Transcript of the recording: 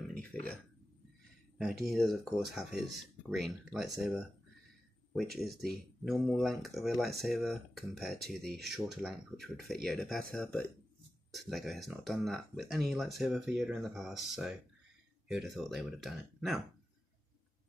Minifigure. Now he does of course have his green lightsaber, which is the normal length of a lightsaber compared to the shorter length, which would fit Yoda better, but LEGO has not done that with any lightsaber for Yoda in the past, so who would have thought they would have done it now?